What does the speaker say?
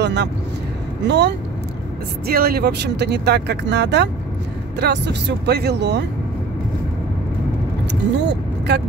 Но сделали, в общем-то, не так, как надо. Трассу всю повело. Ну, как